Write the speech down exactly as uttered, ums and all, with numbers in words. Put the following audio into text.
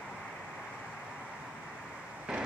(no speech)